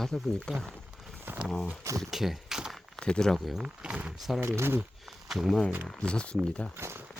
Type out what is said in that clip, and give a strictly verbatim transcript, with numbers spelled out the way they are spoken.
하다 보니까 어, 이렇게 되더라고요. 예, 사람의 힘이 정말 무섭습니다.